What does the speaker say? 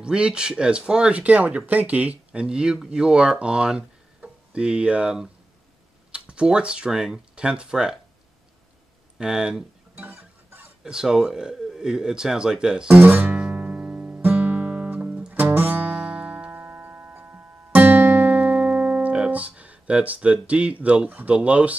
Reach as far as you can with your pinky, and you are on the fourth string, 10th fret. And so it sounds like this. That's the D, the low.